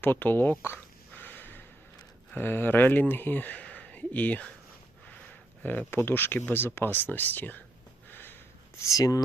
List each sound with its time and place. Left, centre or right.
0.0 s speech: left
0.6 s a sound: left
2.3 s speech: left
5.9 s speech: left
8.1 s sniff: left
8.8 s speech: left